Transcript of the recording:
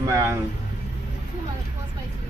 Man.